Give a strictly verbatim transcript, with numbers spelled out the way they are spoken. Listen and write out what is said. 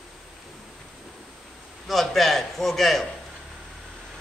Not bad for a Gael.